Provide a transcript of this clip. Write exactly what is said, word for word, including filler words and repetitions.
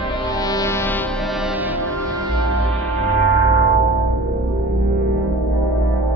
(no speech)